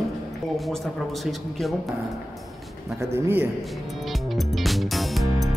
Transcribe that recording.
Vou mostrar pra vocês como que é. Vamos na academia.